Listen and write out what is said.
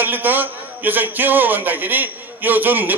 त यो चाहिँ के हो भन्दाखेरि यो जुन।